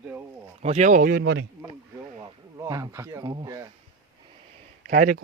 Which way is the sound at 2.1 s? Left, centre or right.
Centre.